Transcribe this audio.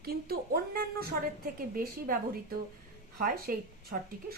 কিন্তু অন্যান্য স্বরের থেকে বেশি ব্যবহৃত হয়, সেই স্বরটিকে।